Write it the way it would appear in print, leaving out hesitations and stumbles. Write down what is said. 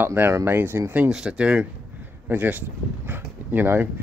They're amazing things to do, and just, you know,